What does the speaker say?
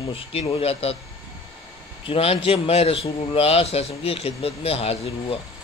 मुश्किल हो जाता। चुनांचे मैं रसूलुल्लाह सल्लल्लाहु अलैहि वसल्लम की खिदमत में हाज़िर हुआ।